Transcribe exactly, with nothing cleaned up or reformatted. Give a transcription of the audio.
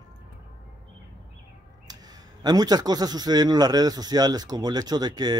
Hay muchas cosas sucediendo en las redes sociales, como el hecho de que